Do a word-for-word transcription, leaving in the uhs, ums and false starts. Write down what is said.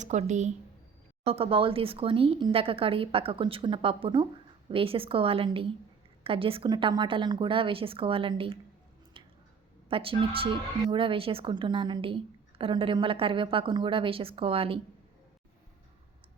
చేసుకోండి. ఒక బౌల్ తీసుకొని ఇందాక కడిగి పక్కకు ఉంచుకున్న పప్పును వేసేసుకోవాలండి. కట్ చేసుకున్న టమాటాలను కూడా వేసేసుకోవాలండి. పచ్చిమిర్చిని కూడా వేసేసుకుంటున్నానండి. రెండు రెమ్మల కరివేపాకును కూడా వేసేసుకోవాలి.